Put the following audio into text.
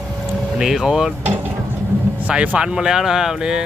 วันนี้เขา ใส่ฟันมาแล้วนะฮะวันนี้